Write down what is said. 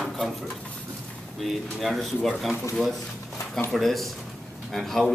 Comfort. We understood what comfort was, comfort is, and how.